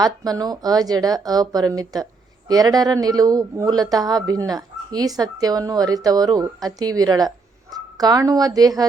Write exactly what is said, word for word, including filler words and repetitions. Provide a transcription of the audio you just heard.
ಆತ್ಮನು ಅಜಡ, ಅಪರಿಮಿತ. ಎರಡರ ನಿಲುವು ಮೂಲತಃ ಭಿನ್ನ. ಈ ಸತ್ಯವನ್ನು ಅರಿತವರು ಅತಿ ವಿರಳ. ಕಾಣುವ ದೇಹ.